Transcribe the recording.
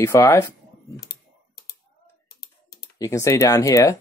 5. You can see down here